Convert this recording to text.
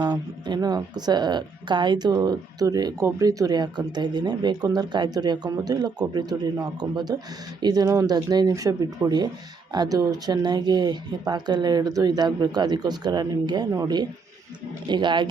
ಏನು ಕಾಯ್ದು ತುರಿ, ಕೊಬ್ಬರಿ ತುರಿ ಹಾಕ್ಕೊತ ಇದ್ದೀನಿ. ಬೇಕು ಅಂದ್ರೆ ಕಾಯಿ ತುರಿ ಹಾಕ್ಕೊಬೋದು, ಇಲ್ಲ ಕೊಬ್ಬರಿ ತುರಿನೂ ಹಾಕ್ಕೊಬೋದು. ಇದನ್ನು ಒಂದು 15 ನಿಮಿಷ ಬಿಟ್ಬಿಡಿ. ಅದು ಚೆನ್ನಾಗಿ ಪಾಕ ಎಲ್ಲ ಹಿಡಿದು ಇದಾಗಬೇಕು. ಅದಕ್ಕೋಸ್ಕರ ನಿಮಗೆ ನೋಡಿ ಈಗ.